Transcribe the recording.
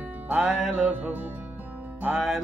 Isle of Hope, Isle.